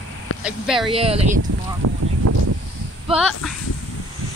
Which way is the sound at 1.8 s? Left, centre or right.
Right.